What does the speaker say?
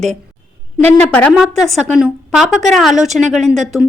ನನ್ನ ಪರಮಾಪ್ತ ಸಖನು ಪಾಪಕರ ಆಲೋಚನೆಗಳಿಂದ.